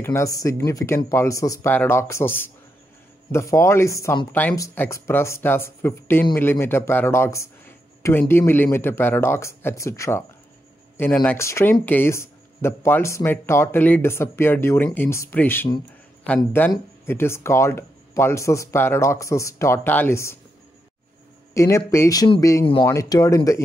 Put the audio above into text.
As significant pulsus paradoxus. The fall is sometimes expressed as 15 mm paradox, 20 mm paradox, etc. In an extreme case, the pulse may totally disappear during inspiration, and then it is called pulsus paradoxus totalis. In a patient being monitored in the